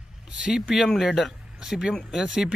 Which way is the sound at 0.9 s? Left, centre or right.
Centre.